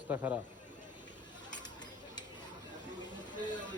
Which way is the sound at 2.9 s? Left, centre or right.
Centre.